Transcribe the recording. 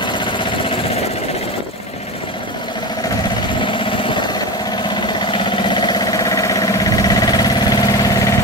(no speech)